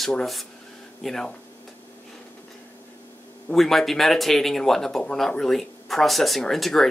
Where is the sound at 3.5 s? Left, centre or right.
Centre.